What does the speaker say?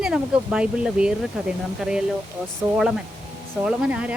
ഇനി നമുക്ക് ബൈബിളിലെ വേറൊരു കഥയുണ്ട്. നമുക്കറിയാലോ, സോളമൻ ആരാ?